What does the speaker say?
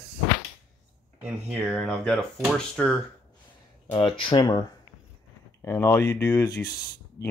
In here, and I've got a Forster trimmer, and all you do is you